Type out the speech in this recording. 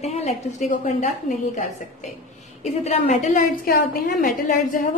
हैं, इलेक्ट्रिसिटी को कंडक्ट नहीं कर सकते। इसी तरह मेटलॉइड्स क्या होते हैं? मेटलॉइड्स जो है वो